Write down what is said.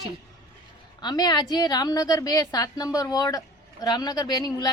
અમે આજે Ramnagar 2, 7 number ward, Ramnagar 2ની મુલાકાત.